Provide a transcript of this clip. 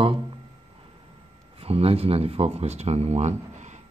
From 1994, question 1.